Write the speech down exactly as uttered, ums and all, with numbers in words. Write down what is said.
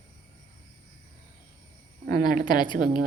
നന്നായിട്ട് തിളച്ച് പൊങ്ങി.